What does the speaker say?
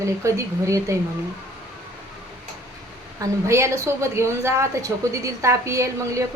कधी घर येतंय म्हणून. आणि भैयाला सोबत घेऊन जा तर छकू दिदीला ताप येईल मग लेकरू.